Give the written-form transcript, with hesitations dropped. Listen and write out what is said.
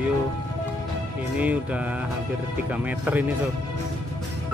Ini udah hampir 3 meter ini sob.